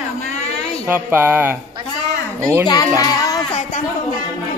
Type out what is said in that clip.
ทอดปลา โอ้นี่ จาน ตำ เอาใส่ตำส้ม